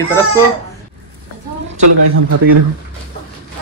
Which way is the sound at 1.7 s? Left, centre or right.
Right.